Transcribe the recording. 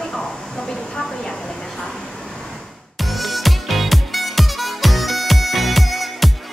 ไม่ออกเราไปดูภาพตัวอย่างกันเลยนะคะ